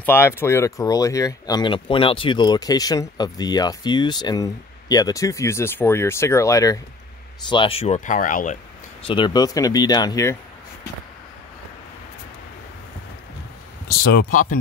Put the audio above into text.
5 Toyota Corolla here, and I'm going to point out to you the location of the fuse and the two fuses for your cigarette lighter slash your power outlet. So they're both going to be down here. So popping